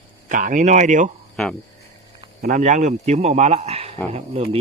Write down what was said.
กลางนี่น้อยเดียว ครับ น้ำยางเริ่มจิ้มออกมาละ ครับ นะครับเริ่มดี